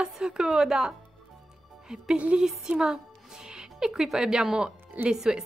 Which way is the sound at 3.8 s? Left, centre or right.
Centre.